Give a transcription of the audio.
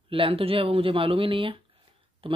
Length जो है वो मुझे मालूम ही नहीं है, तो मैं।